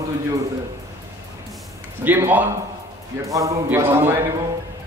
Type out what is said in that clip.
7 tuh. Game on. Game on, Bung. Dua sama ini, Bung.